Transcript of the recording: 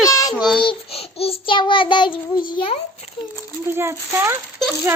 Nic. I chciała dać buziaczkę. Buziaczka?